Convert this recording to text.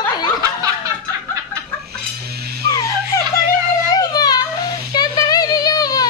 Kantahin ni Yuma! Kantahin ni Yuma!